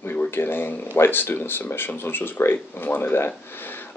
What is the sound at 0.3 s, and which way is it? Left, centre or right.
Speech, left.